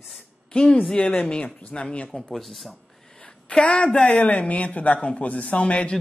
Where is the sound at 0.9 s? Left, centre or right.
Left.